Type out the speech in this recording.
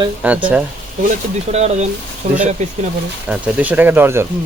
আচ্ছা, এগুলো হচ্ছে 200 টাকা ডজন, 16 টাকা পিস কিনা পড়ে। আচ্ছা, 200 টাকা ডজন।